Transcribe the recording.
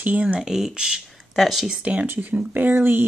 T and the H that she stamped. You can barely